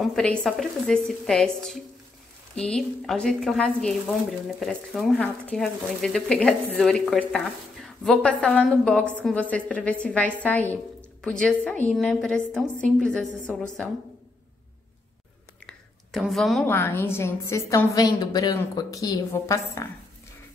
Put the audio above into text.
Comprei só pra fazer esse teste e olha o jeito que eu rasguei o bombril, né? Parece que foi um rato que rasgou. Em vez de eu pegar a tesoura e cortar, vou passar lá no box com vocês pra ver se vai sair. Podia sair, né? Parece tão simples essa solução. Então, vamos lá, hein, gente? Vocês estão vendo o branco aqui? Eu vou passar.